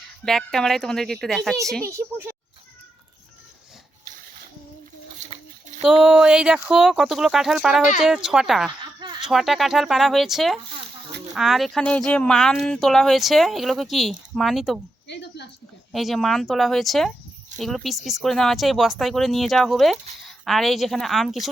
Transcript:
Back ক্যামেরায় তোমাদেরকে একটু দেখাচ্ছি। তো এই দেখো কতগুলো কাঁঠাল পাড়া হয়েছে, ছটা কাঁঠাল পাড়া হয়েছে। আর এখানে এই যে মান তোলা হয়েছে, এগুলোকে কি মানই তো, এই যে মান তোলা হয়েছে, এগুলো পিস পিস করে নেওয়া আছে, এই বস্তায় করে নিয়ে যাওয়া হবে। আর এই যেখানে আম কিছু।